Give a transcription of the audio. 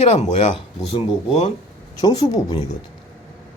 란 뭐야? 무슨 부분? 정수 부분이거든.